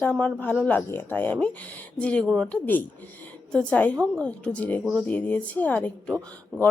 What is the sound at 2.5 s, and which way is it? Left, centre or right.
Speech, left.